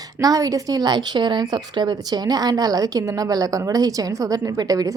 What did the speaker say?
నా వీడియోస్ని like, share and subscribe అయితే చేయండి. అండ్ అలాగే కింద ఉన్న బెల్ ఐకాన్ కూడా హిట్ చేయండి, సో that నేను పెట్టే వీడియోస్.